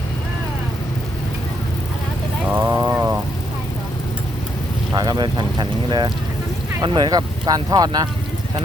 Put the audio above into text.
อ๋อ ขายกันเป็นแผ่นๆอย่างนี้เลย มันเหมือนกับการทอดนะ